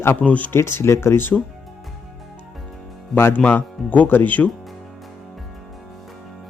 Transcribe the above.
આપણું state select કરીશું, બાદમાં ગો કરીશું.